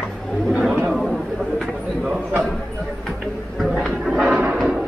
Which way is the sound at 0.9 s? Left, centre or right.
Centre.